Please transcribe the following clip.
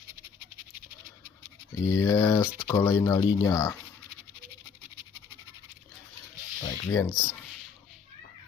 Jest kolejna linia. Tak więc.